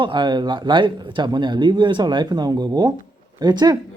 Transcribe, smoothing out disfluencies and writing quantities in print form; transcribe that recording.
자, 뭐냐, live에서 life 나온 거고. 알겠지?